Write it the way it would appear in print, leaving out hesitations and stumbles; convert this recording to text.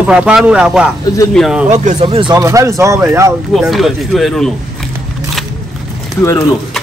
Papa nu ya kwa. É zé mi ǎ. Ok, sɔ mi zɔn mɛ, fɛ mi zɔn mɛ ya. Fí wɛ é nɔ nɔ. Fí wɛ é nɔ nɔ.